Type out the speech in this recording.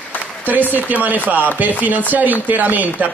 3 settimane fa, per finanziare interamente a